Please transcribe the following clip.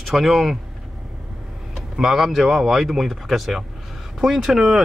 전용 마감재와 와이드 모니터 바뀌었어요. 포인트는